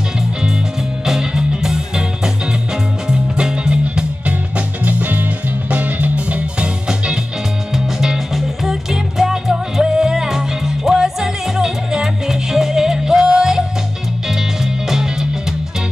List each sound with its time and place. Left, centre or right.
1.0 s music: centre
7.7 s music: centre